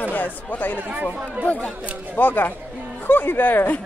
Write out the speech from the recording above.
Yes, what are you looking for? Burger. Burger. Cool, Ibere.